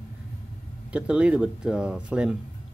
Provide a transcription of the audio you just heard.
Just a little bit flame.